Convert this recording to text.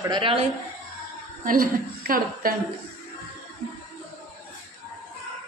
ഇവിടെ ഒരാൾ നല്ല കടത്താണ്.